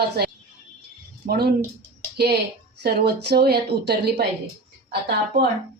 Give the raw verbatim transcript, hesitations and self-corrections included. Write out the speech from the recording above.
आहे, म्हणून हे सर्व चव यात उतरली पाहिजे. आता आपण.